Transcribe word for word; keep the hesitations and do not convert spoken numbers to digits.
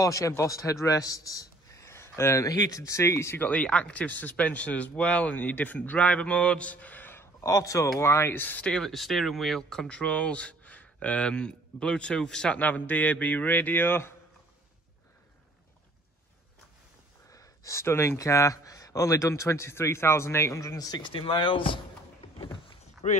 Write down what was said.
Porsche embossed headrests, um, heated seats, you've got the active suspension as well, and your different driver modes, auto lights, steer, steering wheel controls, um, Bluetooth, sat-nav and D A B radio. Stunning car, only done twenty-three thousand eight hundred and sixty miles. Rear